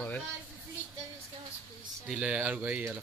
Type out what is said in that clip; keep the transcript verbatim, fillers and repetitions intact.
A ver. Varför flyttar vi ska ha spisen. Dile algo ahí a la.